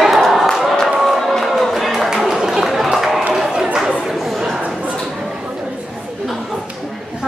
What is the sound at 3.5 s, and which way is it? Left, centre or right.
Chatter, centre.